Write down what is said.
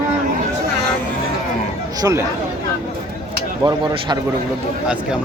শুনলেন বড় বড় ষাঁড় গরুগুলো আজকে আমরা।